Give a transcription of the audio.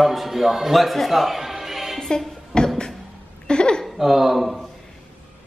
Probably should be off. Alexa, stop. Say, oh.